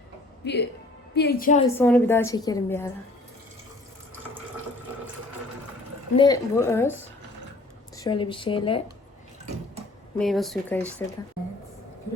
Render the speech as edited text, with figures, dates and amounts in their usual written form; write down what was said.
Bir iki ay sonra bir daha çekerim bir ara. Ne bu öz? Şöyle bir şeyle meyve suyu karıştırdım.